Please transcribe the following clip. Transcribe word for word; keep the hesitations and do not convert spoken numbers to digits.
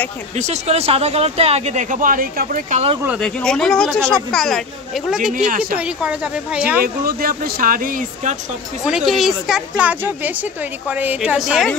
বিশেষ করে সাদা কালারটাই আগে দেখাবো। আর এই কাপড়ের কালারগুলো দেখেন, অনেকগুলো হচ্ছে সব কালার। এগুলোতে কি কি তৈরি করা যাবে ভাইয়া? এগুলো দিয়ে আপনি শাড়ি, স্কার্ট সবকিছু। অনেকে স্কার্ট প্লাজো বেশি তৈরি করে এটা দিয়ে।